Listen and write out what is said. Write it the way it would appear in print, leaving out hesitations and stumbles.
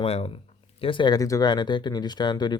Ion, ঠিক আছে? একাধিক যৌগ আয়নিত একটা নির্দিষ্ট আয়ন তৈরি।